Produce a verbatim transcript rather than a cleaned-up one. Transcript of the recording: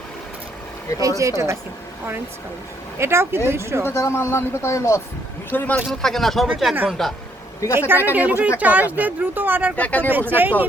এই যে এটা দেখেন, অরেঞ্জ কালার, এটাও কি দুইশো? এই ভিডিওতে যারা মাল না নিবে তাই লস। মিশরি মাল কিন্তু থাকে না, সর্বোচ্চ এক থাকে না। ঘন্টা, ঠিক আছে? টাকা নিয়ে বসে এখানে ডেলিভারি চার্জ দিয়ে থাকতে হবে আপনার। দ্রুত অর্ডার করতে হবে, টাকা নিয়ে বসে থাকতে যেই। হবে।